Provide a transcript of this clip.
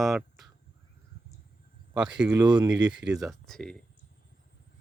পাখিগুলো নিড়ে ফিরে যাচ্ছে।